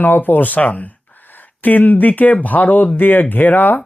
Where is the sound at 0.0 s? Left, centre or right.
Left.